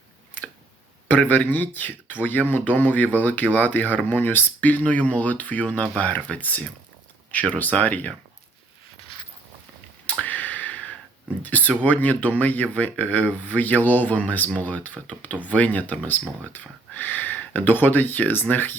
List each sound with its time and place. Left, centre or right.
1.0 s speech: left
10.1 s a sound: left
11.4 s speech: left